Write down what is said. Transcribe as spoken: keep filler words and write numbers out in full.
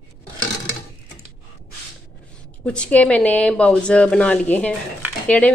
कुछ के मैंने बाउल्स बना लिए हैं, टेढ़े।